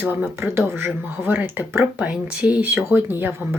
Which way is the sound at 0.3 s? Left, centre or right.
Right.